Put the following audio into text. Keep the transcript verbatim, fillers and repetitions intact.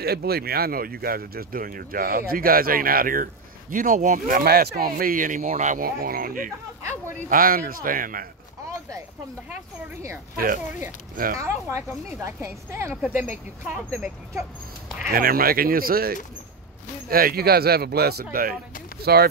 Hey, believe me, I know you guys are just doing your jobs. Yeah, you guys ain't out here. You don't want a mask on me anymore than I want one on you. I wear these I understand that. All day, from the hospital to here, hospital yeah. to here. Yeah. I don't like them neither. I can't stand them because they make you cough, they make you choke. And they're making you sick. You know, hey, you guys have a blessed day. Sorry.